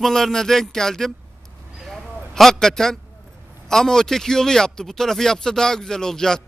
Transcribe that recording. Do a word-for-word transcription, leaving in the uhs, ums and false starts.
Çalışmalarına denk geldim. Hakikaten ama öteki yolu yaptı. Bu tarafı yapsa daha güzel olacak.